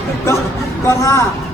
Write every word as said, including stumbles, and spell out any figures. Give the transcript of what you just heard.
ก็ก็ถ้า